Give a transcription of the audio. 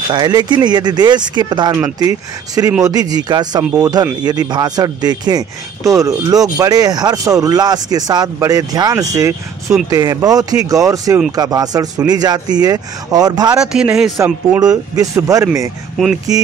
है। लेकिन यदि देश के प्रधानमंत्री श्री मोदी जी का संबोधन, यदि भाषण देखें तो लोग बड़े हर्ष और उल्लास के साथ बड़े ध्यान से सुनते हैं, बहुत ही गौर से उनका भाषण सुनी जाती है और भारत ही नहीं संपूर्ण विश्व भर में उनकी।